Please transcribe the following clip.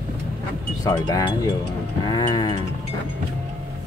Sỏi đá nhiều. À.